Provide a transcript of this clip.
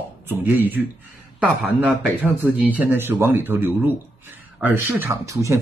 总结一句，大盘呢，北上资金现在是往里头流入，而市场出现。